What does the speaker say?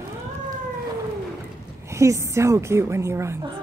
He's so cute when he runs.